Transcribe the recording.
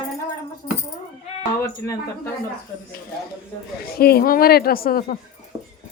ఏమో మరి ఎట్లా వస్తుందో.